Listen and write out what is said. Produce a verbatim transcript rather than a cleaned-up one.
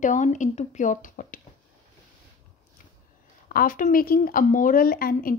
Turn into pure thought. After making a moral and